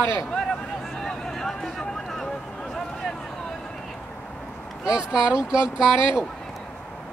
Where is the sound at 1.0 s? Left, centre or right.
Centre.